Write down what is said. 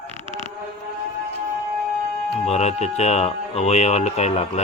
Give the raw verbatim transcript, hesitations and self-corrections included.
बरं, त्याच्या अवयवाला काही लागला.